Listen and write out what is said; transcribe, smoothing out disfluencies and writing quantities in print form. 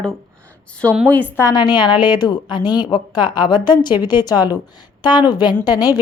సొమ్ము ఇస్తానని అనలేదు అని ఒక్క అబద్ధం చెబితే చాలు, తాను వెంటనే.